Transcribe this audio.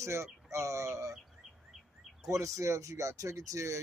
Cordyceps, you got turkey tail,